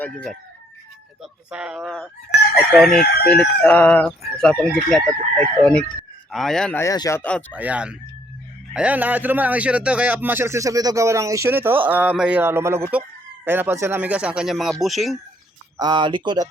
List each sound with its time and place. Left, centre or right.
0.0 s speech: centre
7.5 s a man's voice: centre
15.8 s speech: centre